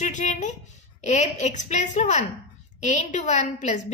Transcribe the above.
చేయండి. ఏ ఎక్స్ ప్లేస్లో 1, a into 1 plus.